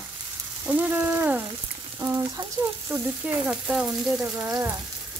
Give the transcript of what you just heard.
오늘은 산책도 늦게 갔다 온 데다가.